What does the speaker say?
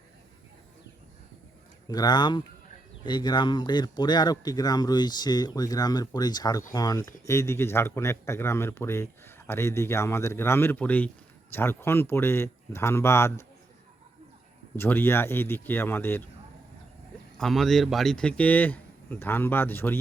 গ্রাম। এই গ্রামের পরে আর একটি গ্রাম রয়েছে, ওই গ্রামের পরে ঝাড়খণ্ড। এইদিকে ঝাড়খণ্ড একটা গ্রামের পরে, আর এইদিকে আমাদের গ্রামের পরেই ঝাড়খণ্ড পড়ে ধানবাদ, ঝরিয়া। এইদিকে আমাদের বাড়ি থেকে ধানবাদ ঝরিয়া।